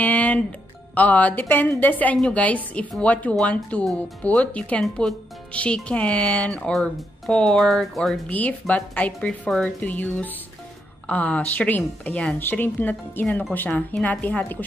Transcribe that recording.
And depende sa inyo guys if what you want to put. You can put chicken or pork or beef, but I prefer to use shrimp. Ayan, shrimp na inano ko siya. Hinati-hati ko.